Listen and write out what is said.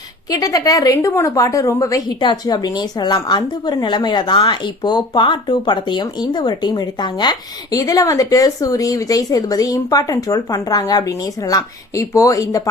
கிட்டத்தட்ட 2-3 பாட்டு ரொம்பவே ஹிட் ஆச்சு அப்படின்னே சொல்லலாம். அந்த ஒரு நிலைமையில தான் இப்போ பார்ட் 2 படத்தையும் இந்த ஒரு டீம் எடுத்தாங்க. இதுல வந்துட்டு சூரி, விஜய் சேதுபதி இம்பார்ட்டன்ட் ரோல் பண்றாங்க அப்படின்னே சொல்லலாம். இப்போ இந்த